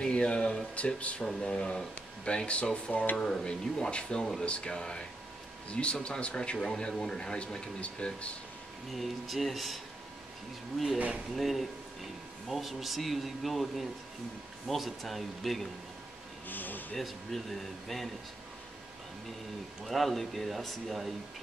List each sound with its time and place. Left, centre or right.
0.0 s speech: left
8.9 s speech: centre
11.3 s speech: centre
16.4 s speech: left
16.9 s speech: centre
19.8 s speech: centre